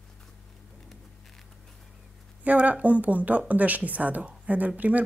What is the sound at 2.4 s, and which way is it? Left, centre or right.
Speech, right.